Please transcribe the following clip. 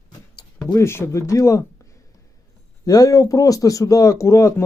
Ближче до діла. Я його просто сюди акуратно.